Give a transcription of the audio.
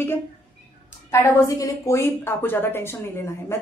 ठीक है, पेडागॉजी के लिए कोई आपको ज्यादा टेंशन नहीं लेना है। मैं